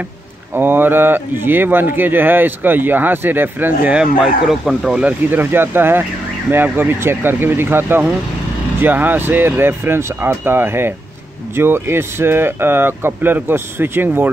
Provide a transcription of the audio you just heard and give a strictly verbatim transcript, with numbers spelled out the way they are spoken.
और ये वन के जो है इसका यहाँ से रेफरेंस जो है माइक्रो कंट्रोलर की तरफ जाता है। मैं आपको अभी चेक करके भी दिखाता हूँ जहाँ से रेफरेंस आता है, जो इस कपलर को स्विचिंग वोल्ट।